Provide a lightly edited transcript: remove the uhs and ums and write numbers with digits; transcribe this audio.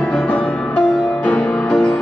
(no speech)